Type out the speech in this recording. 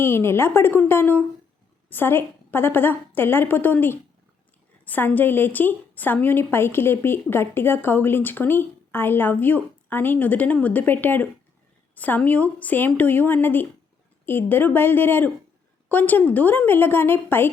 నేనెలా పడుకుంటాను? సరే పద పద, తెల్లారిపోతోంది. సంజయ్ లేచి సంయుని పైకి లేపి గట్టిగా కౌగిలించుకుని I love you అని నుదుటన ముద్దు పెట్టాడు. సంయు same to you అన్నది. ఇద్దరూ బయలుదేరారు. కొంచెం దూరం వెళ్ళగానే పైకి.